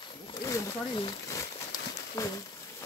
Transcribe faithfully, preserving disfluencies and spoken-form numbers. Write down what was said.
Ini yang besar ini. Ini.